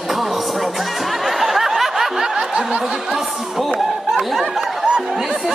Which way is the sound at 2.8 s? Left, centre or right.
Centre.